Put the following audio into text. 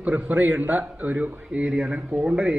Prefer ചെയ്യേണ്ട ഒരു area അല്ലെങ്കിൽ പോകേണ്ട ഒരു.